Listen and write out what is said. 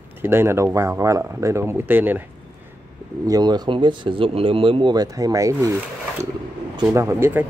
Thì đây là đầu vào các bạn ạ, đây là có mũi tên này này. Nhiều người không biết sử dụng, nếu mới mua về thay máy thì chúng ta phải biết cách.